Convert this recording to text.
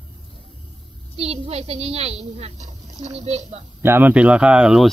ตีนถ้วยเส้นใหญ่ๆ อันนี้ค่ะ ตีนอีเบะบ่ ยามันเป็นราคาโล